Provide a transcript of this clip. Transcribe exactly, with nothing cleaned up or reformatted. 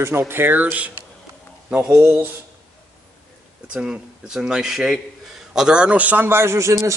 There's no tears, no holes. It's in, it's in nice shape. Uh, there are no sun visors in this.